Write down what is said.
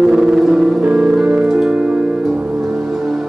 (no speech)